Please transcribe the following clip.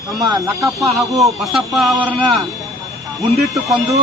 ನಮ್ಮ ಲಕ್ಕಪ್ಪ ಹಾಗೂ ಬಸಪ್ಪ ಅವರನ್ನ ಗುಂಡಿಟ್ಟು ಕೊಂದು.